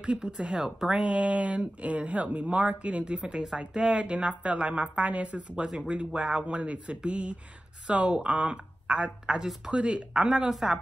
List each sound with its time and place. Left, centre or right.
0.0 s speech: right
0.6 s speech: centre
0.8 s speech: right